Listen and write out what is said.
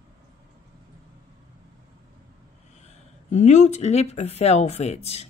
Nude Lip Velvet.